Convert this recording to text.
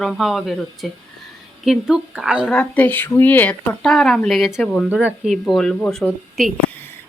হাওয়া বেরোচ্ছে। কিন্তু কাল রাতে শুয়ে এতটা আরাম লেগেছে বন্ধুরা, কি বলবো সত্যি।